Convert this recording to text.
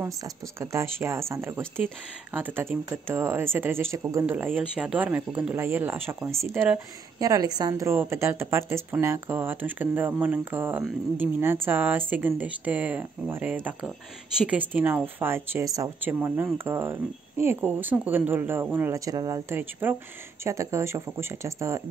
A spus că da, și ea s-a îndrăgostit, atâta timp cât se trezește cu gândul la el și adoarme cu gândul la el, așa consideră. Iar Alexandru, pe de altă parte, spunea că atunci când mănâncă dimineața se gândește oare dacă și Cristina o face sau ce mănâncă. Sunt cu gândul unul la celălalt reciproc și iată că și-au făcut și această